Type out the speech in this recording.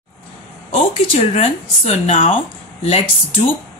Okay children, so now let's do